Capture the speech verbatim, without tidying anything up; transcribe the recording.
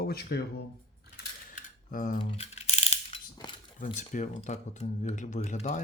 Його. Е, В принципі, отак от він виглядає.